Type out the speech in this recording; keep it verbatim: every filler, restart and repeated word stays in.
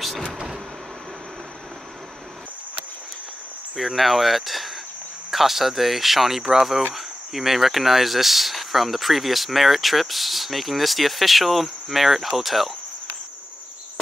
We are now at Casa de Shawnee Bravo. You may recognize this from the previous Marriott trips, making this the official Marriott hotel.